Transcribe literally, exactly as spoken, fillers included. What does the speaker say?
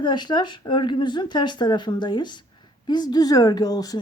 Arkadaşlar, örgümüzün ters tarafındayız. Biz düz örgü olsun.